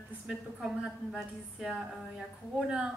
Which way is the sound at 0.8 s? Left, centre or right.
Centre.